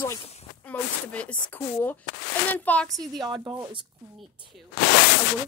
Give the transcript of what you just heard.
Like, most of it is cool. And then Foxy the Oddball is neat too. I would have